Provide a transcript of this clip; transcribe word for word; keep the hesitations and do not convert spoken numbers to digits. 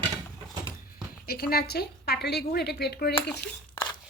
এখানে আছে পাটালি গুড়, এটা গ্রেট করে রেখেছি।